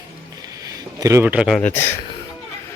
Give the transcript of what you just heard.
ತಿರುಗಿ ಬಿಟ್ರೆ ಕಾಣ್ತೈತಿ.